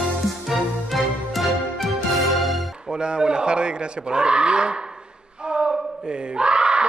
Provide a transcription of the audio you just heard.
Hola, buenas tardes, gracias por haber venido.